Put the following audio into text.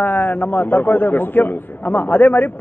நம்ம தற்பொழுது முக்கியம். ஆமாம், அதே மாதிரி.